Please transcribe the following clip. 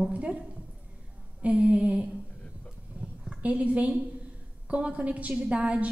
Cochlear. Ele vem com a conectividade.